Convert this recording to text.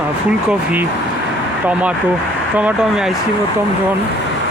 ফুলকপি, tomato. Tomato আমি আইসি প্রথম যখন।